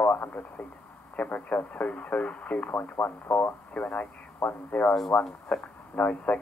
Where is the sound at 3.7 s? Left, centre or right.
Left.